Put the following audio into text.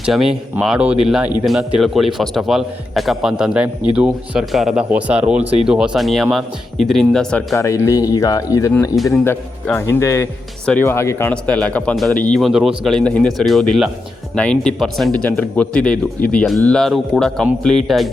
ಜಮೆ ಮಾಡೋದಿಲ್ಲ. ಇದನ್ನು ತಿಳ್ಕೊಳ್ಳಿ first of all. ಯಾಕಪ್ಪ ಅಂತಂದರೆ ಇದು ಸರ್ಕಾರದ ಹೊಸ ರೂಲ್ಸ್, ಇದು ಹೊಸ ನಿಯಮ. ಇದರಿಂದ ಸರ್ಕಾರ ಇಲ್ಲಿ ಈಗ ಇದರಿಂದ ಹಿಂದೆ ಸರಿಯುವ ಹಾಗೆ ಕಾಣಿಸ್ತಾ ಇಲ್ಲ. ಯಾಕಪ್ಪ ಅಂತಂದರೆ ಈ ಒಂದು ರೂಲ್ಸ್ಗಳಿಂದ ಹಿಂದೆ ಸರಿಯೋದಿಲ್ಲ. 90% ಜನರಿಗೆ ಗೊತ್ತಿದೆ ಇದು. ಇದು ಎಲ್ಲರೂ ಕೂಡ ಕಂಪ್ಲೀಟಾಗಿ.